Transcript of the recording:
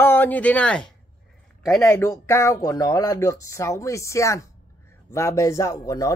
Như thế này. Cái này độ cao của nó là được 60 cm và bề rộng của nó.